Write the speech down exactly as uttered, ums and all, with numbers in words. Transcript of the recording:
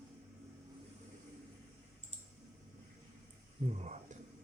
От.